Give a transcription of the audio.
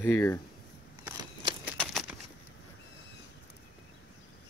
Here.